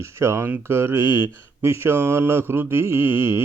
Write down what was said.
Shankari విశాలహృది.